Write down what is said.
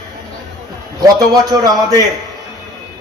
গত বছর আমাদের।